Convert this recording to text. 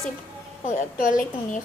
16ตัวเลขตรงนี้